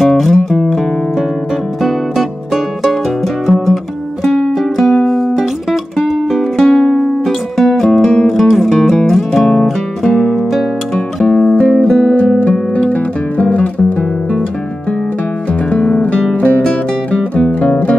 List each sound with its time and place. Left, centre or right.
0.0 s music: centre
1.8 s music: centre
3.5 s music: centre
6.5 s music: centre
12.4 s music: left
16.0 s music: left